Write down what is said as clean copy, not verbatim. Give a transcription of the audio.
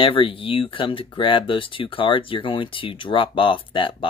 Whenever you come to grab those two cards, you're going to drop off that box.